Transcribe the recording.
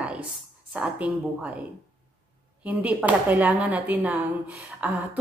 Guys, sa ating buhay. Hindi pala kailangan natin ng